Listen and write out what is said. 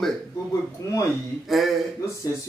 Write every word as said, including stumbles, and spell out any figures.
Gbogbo ìbùkún wọ̀nyí Ẹ yóò ṣẹ́ sí.